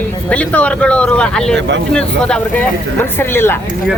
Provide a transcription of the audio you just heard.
ದಲಿತ ವರ್ಗಗಳವರು ಅಲ್ಲಿ ಪ್ರತಿನಿಧಿಸೋದು ಅವ್ರಿಗೆ ಮನಸ್ಸಿರಲಿಲ್ಲ.